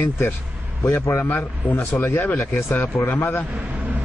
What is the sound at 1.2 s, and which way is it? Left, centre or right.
Speech, left.